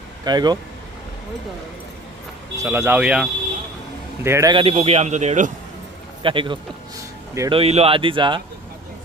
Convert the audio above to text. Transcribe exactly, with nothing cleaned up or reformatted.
काय गो, चला जाऊया. धेड्या कधी बघूया आमचं धेडो. काय गो, धेडो इलो आधीचा.